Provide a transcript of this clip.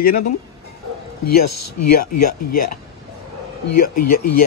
ये ना तुम? यस, या।